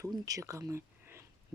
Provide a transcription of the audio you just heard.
Красунчиками.